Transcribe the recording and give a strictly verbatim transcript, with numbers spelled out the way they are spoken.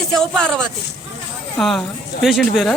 Shivaparvati. ఆ, patient పేరా?